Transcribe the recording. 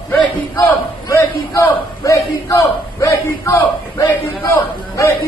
México, México, México, México, México, México.